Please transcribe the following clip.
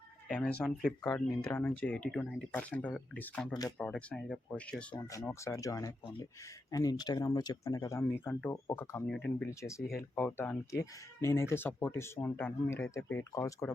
Amazon, Flipkart, Myntra నుంచి 80 to 90% discount ఉండే products అయితే పోస్ట్ చేస్తూ ఉంటాను. ఒకసారి జాయిన్ అయిపోండి. అండ్ ఇన్స్టాగ్రామ్లో చెప్పాను కదా, మీకంటూ ఒక కమ్యూనిటీని బిల్డ్ చేసి హెల్ప్ అవుతానికి నేనైతే సపోర్ట్ ఇస్తూ ఉంటాను. మీరైతే పెయిడ్ కాల్స్ కూడా.